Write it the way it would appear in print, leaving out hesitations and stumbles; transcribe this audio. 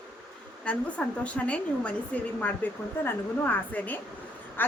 ನನಗೂ ಸಂತೋಷನೇ, ನೀವು ಮನಿ ಸೇವಿಂಗ್ ಮಾಡಬೇಕು ಅಂತ ನನಗೂ ಆಸೆನೇ.